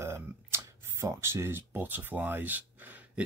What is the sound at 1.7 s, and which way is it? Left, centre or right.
Speech, right.